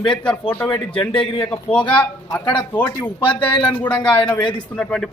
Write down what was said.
Ambedkar photo పెట్టి జెండా ఎగిరియకపోగా అక్కడ తోటి ఉపాధ్యాయులను కూడా ఆయన వేధిస్తున్నటువంటి.